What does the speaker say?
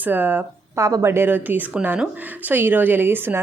పాప బర్త్డే రోజు తీసుకున్నాను. సో ఈరోజు వెలిగిస్తున్నాను.